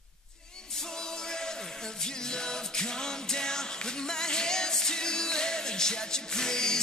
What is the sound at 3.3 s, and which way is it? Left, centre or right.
Music, centre.